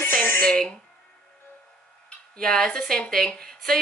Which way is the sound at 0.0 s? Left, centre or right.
Left.